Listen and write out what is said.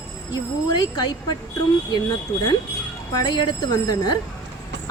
இவ்வூரை கைப்பற்றும் எண்ணத்துடன் படையெடுத்து வந்தனர்.